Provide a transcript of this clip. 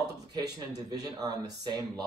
Multiplication and division are on the same line.